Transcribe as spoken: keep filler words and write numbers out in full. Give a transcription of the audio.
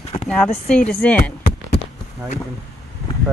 Now the seat is in. Now you can.